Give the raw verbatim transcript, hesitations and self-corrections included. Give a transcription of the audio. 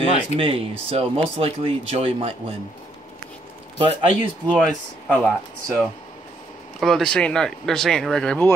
Is me, so most likely Joey might win. But I use Blue Eyes a lot, so. Although this ain't not this ain't regular Blue.